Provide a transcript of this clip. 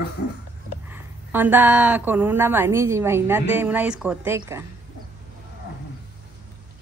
Anda con una manilla, imagínate en una discoteca.